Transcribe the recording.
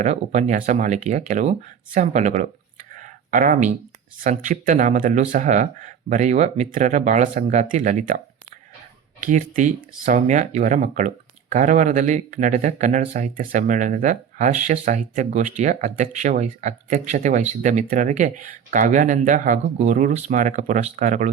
ಉಪನ್ಯಾಸ ಮಾಲಿಕೆಯ ಕೆಲವು ಸ್ಯಾಂಪಲ್ಲುಗಳು. ಅರಾಮಿ ಸಂಕ್ಷಿಪ್ತ ನಾಮದಲ್ಲೂ ಸಹ ಬರೆಯುವ ಮಿತ್ರರ ಬಾಳಸಂಗಾತಿ ಲಲಿತಾ. ಕೀರ್ತಿ, ಸೌಮ್ಯ ಇವರ ಮಕ್ಕಳು. ಕಾರವಾರದಲ್ಲಿ ನಡೆದ ಕನ್ನಡ ಸಾಹಿತ್ಯ ಸಮ್ಮೇಳನದ ಹಾಸ್ಯ ಸಾಹಿತ್ಯ ಗೋಷ್ಠಿಯ ಅಧ್ಯಕ್ಷತೆ ವಹಿಸಿದ್ದ ಮಿತ್ರರಿಗೆ ಕಾವ್ಯಾನಂದ ಹಾಗೂ ಗೊರೂರು ಸ್ಮಾರಕ ಪುರಸ್ಕಾರಗಳು.